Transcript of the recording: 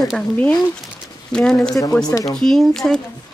También, vean, este cuesta 15.